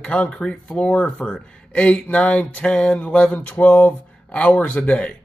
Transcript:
Concrete floor for 8, 9, 10, 11, 12 hours a day.